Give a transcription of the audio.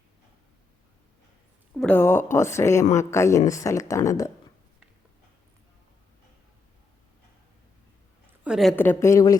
ഇവിടെ ഓസ്ട്രേലിയ മക്കായി എന്ന സ്ഥലത്താണത്. ഓരോരുത്തരെ പേര്.